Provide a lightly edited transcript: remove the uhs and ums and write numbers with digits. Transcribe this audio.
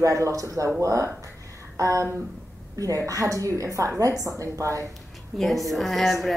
Read a lot of their work. You know, had you in fact read something by Yes, I have.